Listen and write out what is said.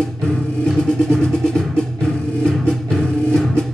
(no speech)